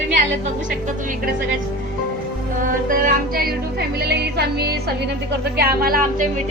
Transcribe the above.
आलेत, बघू शकता तुम्ही इकडे सगळे. तर आमच्या युट्यूब फॅमिलीला हीच आम्ही विनंती करतो की आम्हाला आमच्या.